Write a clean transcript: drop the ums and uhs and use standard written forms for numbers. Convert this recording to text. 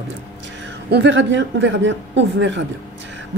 Bien. On verra bien, on verra bien, on verra bien.